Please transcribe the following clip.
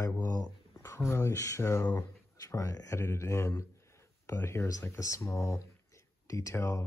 I will probably show, I should probably edit it in, but here's like a small detail.